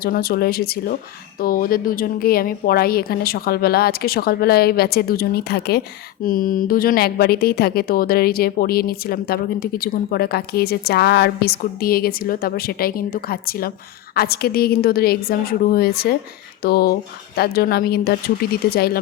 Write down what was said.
জন্য চলে এসেছিলো। তো ওদের দুজনকেই আমি পড়াই এখানে সকালবেলা। আজকে সকালবেলা এই ব্যাচে দুজনই থাকে, দুজন এক বাড়িতেই থাকে। তো ওদের এই যে পড়িয়ে নিচ্ছিলাম, তারপর কিন্তু কিছুক্ষণ পরে কাকি এই যে চা আর বিস্কুট দিয়ে গেছিলো, তারপর সেটাই কিন্তু খাচ্ছিলাম। আজকে দিয়ে কিন্তু ওদের এক্সাম শুরু হয়েছে, তো তার জন্য আমি কিন্তু আর ছুটি দিতে চাইলাম।